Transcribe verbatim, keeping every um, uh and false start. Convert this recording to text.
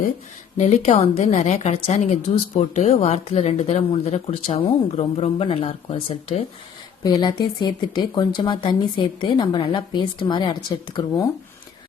நெல்லிக்காய் வந்து நிறையா கிடச்சா நீங்கள் ஜூஸ் போட்டு வாரத்தில் ரெண்டு தடவை மூணு தடவை குடித்தாவும் உங்களுக்கு ரொம்ப ரொம்ப நல்லாயிருக்கும் ரிசல்ட்டு. இப்போ எல்லாத்தையும் சேர்த்துட்டு கொஞ்சமாக தண்ணி சேர்த்து நம்ம நல்லா பேஸ்ட் மாதிரி அரைச்சி எடுத்துக்கிடுவோம்.